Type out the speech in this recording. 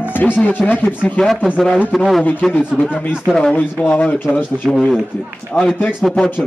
Mislim da će neki psihijatar zaraditi novu vikendicu dok nam istera ovo iz glava večeras što ćemo vidjeti. Ali tek smo počeli.